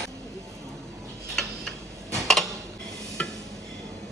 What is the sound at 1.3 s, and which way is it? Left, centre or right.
Tick-tock, centre.